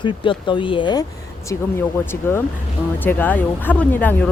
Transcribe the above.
불볕더위에 지금 요거 지금 제가 요 화분이랑 요런.